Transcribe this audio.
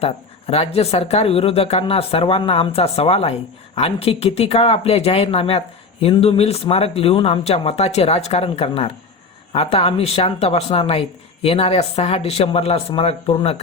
राज्य सरकार, विरोधकांना, सर्वांना आमचा सवाल आहे, आणखी किती काळ आपल्या जाहीरनाम्यात हिंदू मिल स्मारक लिहून आमच्या मताचे राजकारण करणार? आता आम्ही शांत बसणार नाहीत. येणाऱ्या 6 डिसेंबरला स्मारक पूर्ण.